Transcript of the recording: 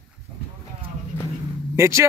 Nechi?